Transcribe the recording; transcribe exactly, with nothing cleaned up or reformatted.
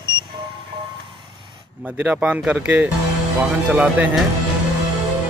मदिरापान करके वाहन चलाते हैं।